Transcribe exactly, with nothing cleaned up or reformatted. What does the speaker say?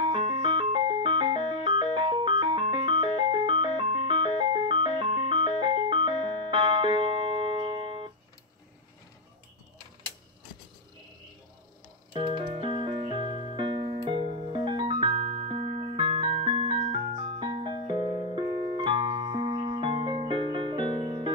(no speech)